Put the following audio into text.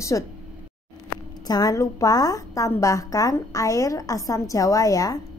Jangan lupa tambahkan air asam jawa ya.